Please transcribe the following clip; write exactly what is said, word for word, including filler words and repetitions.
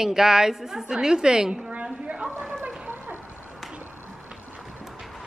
Guys, this is the new thing. Around here. Oh my God, my cat.